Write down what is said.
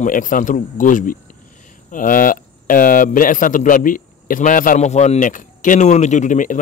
Mooy excentre gauche bi. Beneen excentre droite bi, Ismaïla Sarr moo fa nekk. Kenn waroon na jóg tamit.